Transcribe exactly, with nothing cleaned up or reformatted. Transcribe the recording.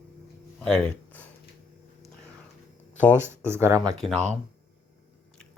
Evet. Tost ızgara makinam.